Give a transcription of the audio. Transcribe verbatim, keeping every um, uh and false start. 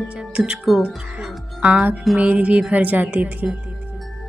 तुझको आँख मेरी भी भर जाती थी।